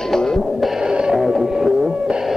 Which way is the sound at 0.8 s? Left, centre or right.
Right.